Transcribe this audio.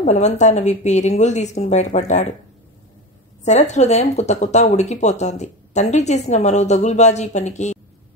బలవంతాన విప్పి రింగులు తీసుకుని బయటపడ్డాడు. శరత్ హృదయం కుత కుత ఉడికిపోతోంది. తండ్రి చేసిన మరో దగుల్బాజీ పనికి.